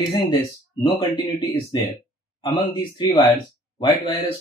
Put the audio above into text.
Using this, no continuity is there. Among these three wires, white wire is